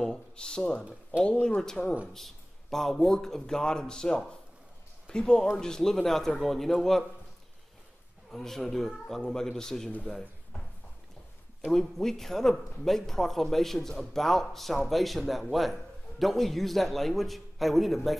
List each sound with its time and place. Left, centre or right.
0.0 s speech: centre
2.1 s a man's voice: centre
8.3 s a man's voice: centre
9.8 s speech: left
11.7 s a man's voice: centre